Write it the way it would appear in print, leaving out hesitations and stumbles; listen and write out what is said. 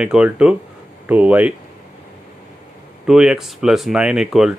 Equal to 2y, 2x plus 9 equal.